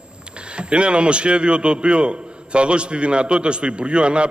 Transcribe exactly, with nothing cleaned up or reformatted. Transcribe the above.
Είναι ένα νομοσχέδιο το οποίο θα δώσει τη δυνατότητα στο Υπουργείο Ανάπτυξης.